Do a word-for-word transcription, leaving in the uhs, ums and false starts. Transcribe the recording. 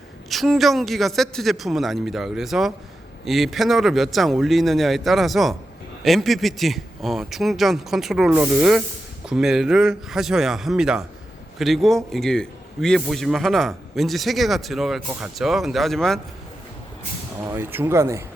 충전기가 세트 제품은 아닙니다. 그래서 이 패널을 몇 장 올리느냐에 따라서 MPPT 어, 충전 컨트롤러를 구매를 하셔야 합니다. 그리고 이게 위에 보시면 하나 왠지 세 개가 들어갈 것 같죠. 근데 하지만 어, 이 중간에.